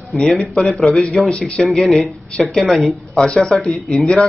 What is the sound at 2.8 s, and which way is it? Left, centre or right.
Speech, centre.